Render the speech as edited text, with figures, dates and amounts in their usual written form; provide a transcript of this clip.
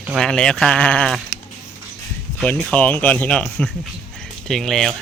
มาแล้วค่ะ ขนของก่อนพี่น้อง ถึงแล้ว